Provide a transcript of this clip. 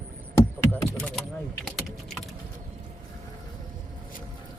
Pagkain ko lang ingay.